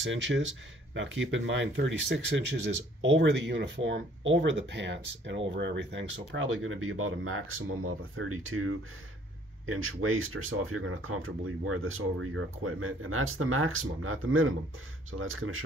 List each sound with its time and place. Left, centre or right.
0.0 s speech: right